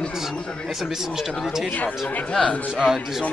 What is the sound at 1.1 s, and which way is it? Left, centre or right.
Speech, centre.